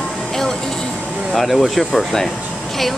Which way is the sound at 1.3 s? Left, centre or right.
Centre.